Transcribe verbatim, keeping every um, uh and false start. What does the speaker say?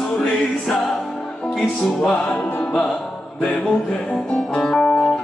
Su risa y su alma de mujer.